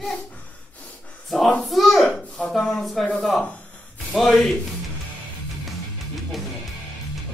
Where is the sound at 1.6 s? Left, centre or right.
Centre.